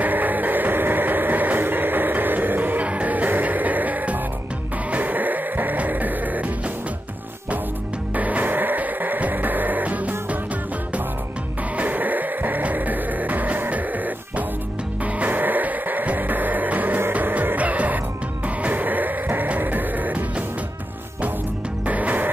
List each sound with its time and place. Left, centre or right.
0.0 s train: right
4.9 s music: right
8.2 s music: right
11.7 s music: right
21.8 s music: right